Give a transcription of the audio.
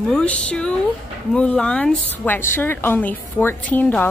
Mushu Mulan sweatshirt, only $14.